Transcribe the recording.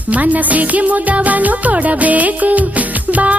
ಮನಸ್ಸಿಗೆ ಮುದವನ್ನು ಕೊಡಬೇಕು.